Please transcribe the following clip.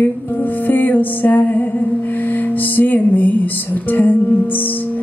You feel sad seeing me so tense.